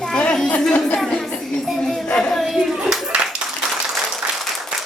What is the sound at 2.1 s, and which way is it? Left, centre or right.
Music, centre.